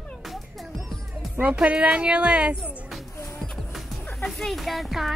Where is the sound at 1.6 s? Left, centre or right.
Centre.